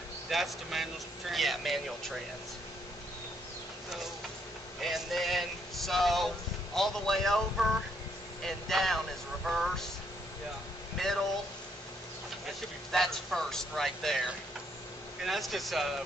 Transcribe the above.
That's the manual trans? Yeah, manual trans. So, and then, so all the way over and down is reverse. Yeah. Middle. That should be that's first right there. And that's just